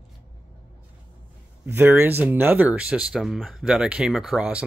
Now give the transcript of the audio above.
There is another system that I came across.